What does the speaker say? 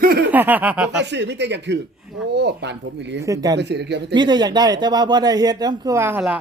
บ่เคยซื้อ มีแต่อยากถืก โอ้ ปานผมอีหลี คือกัน บ่เคยซื้อจักเทื่อ มีแต่อยากได้ แต่ว่าบ่ได้เฮ็ดนำ คือว่าหั่นล่ะ